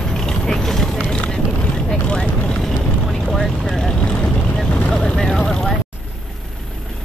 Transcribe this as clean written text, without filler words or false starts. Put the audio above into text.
Taking this in, and then he's gonna take what, 20 cords for a other barrel or what?